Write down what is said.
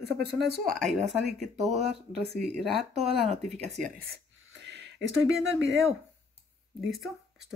esa persona suba, ahí va a salir que recibirá todas las notificaciones. Estoy viendo el video. ¿Listo?